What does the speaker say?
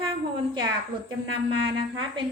ค่าโอนจากหลุดจำนำมานะคะ เป็น